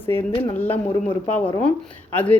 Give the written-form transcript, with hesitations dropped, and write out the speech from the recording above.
சேர்ந்து நல்லா மொறுமொறுப்பாக வரும். அது.